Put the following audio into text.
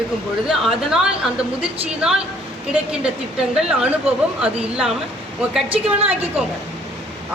இருக்கும் பொழுது அதனால் அந்த முதிர்ச்சியினால் கிடைக்கின்ற திட்டங்கள், அனுபவம் அது இல்லாமல் உங்கள் கட்சிக்கு வேணால் ஆக்கிக்கோங்க.